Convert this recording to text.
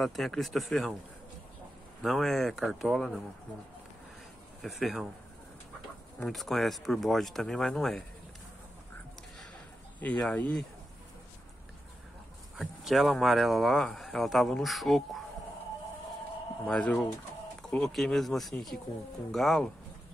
Ela tem a crista ferrão. Não é cartola, não. É ferrão. Muitos conhecem por bode também, mas não é. E aí, aquela amarela lá, ela tava no choco. Mas eu coloquei mesmo assim aqui com galo.